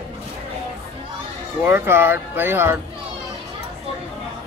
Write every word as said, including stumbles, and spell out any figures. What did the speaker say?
Work hard, play hard.